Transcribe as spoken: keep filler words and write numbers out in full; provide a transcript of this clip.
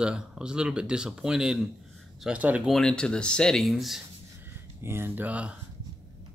Uh, I was a little bit disappointed, and so I started going into the settings, and uh,